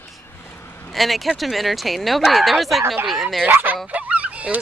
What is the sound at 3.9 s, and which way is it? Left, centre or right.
Fowl, right.